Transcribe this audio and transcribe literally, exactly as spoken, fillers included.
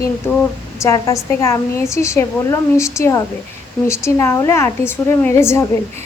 কিন্তু যার কাছ থেকে আম নিয়েছি সে বলল মিষ্টি হবে, মিষ্টি না হলে আঁটি ছুঁড়ে মেরে যাবেন।